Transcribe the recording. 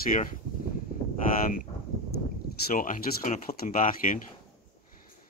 Here. So I'm just going to put them back in.